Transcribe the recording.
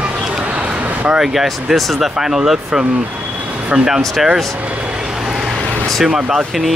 Alright guys, this is the final look from downstairs to my balcony.